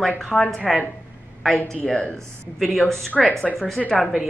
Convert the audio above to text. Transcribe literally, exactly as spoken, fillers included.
Like content ideas, video scripts, like for sit down videos.